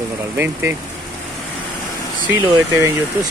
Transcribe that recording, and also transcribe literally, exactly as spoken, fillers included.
Normalmente. Siloé T V en YouTube.